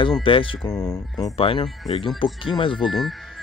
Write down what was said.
Mais um teste com o Pioneer, ergui um pouquinho mais o volume.